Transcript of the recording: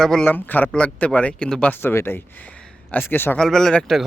বললাম খারাপ লাগতে পারে, কিন্তু বাস্তব এটাই। আজকে সকালবেলার একটা।